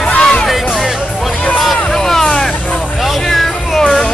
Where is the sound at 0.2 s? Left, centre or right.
Left.